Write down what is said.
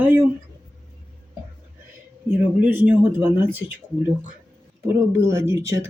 І роблю з нього 12 кульок. Поробила, дівчатка.